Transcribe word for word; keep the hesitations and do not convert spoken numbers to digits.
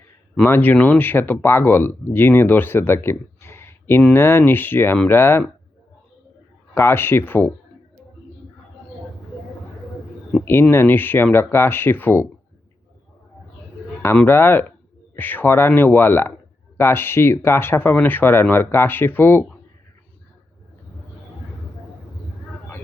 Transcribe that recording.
মাজনুন, সে তো পাগল, যিনি ধরছে তাকে। ইন্না নিশ্চয় আমরা, কাশিফু, ইন্না নিশ্চয় আমরা, কাশিফু আমরা সরানেওয়ালা, কাশি কাশাফা মানে সরানো, আর কাশিফু।